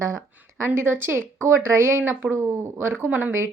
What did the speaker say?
And ఇది వచ్చి ఎక్కువ డ్రై అయినప్పుడు వరకు మనం వెయిట్.